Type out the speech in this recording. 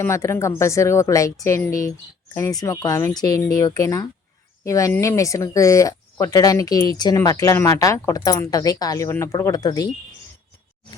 మాత్రం కంపల్సరీగా ఒక లైక్ చేయండి, కనీసం ఒక కామెంట్ చేయండి, ఓకేనా? ఇవన్నీ మిషన్కి కుట్టడానికి ఇచ్చిన బట్టలు అనమాట. కుడతా ఉంటుంది, ఖాళీ ఉన్నప్పుడు కుడుతుంది.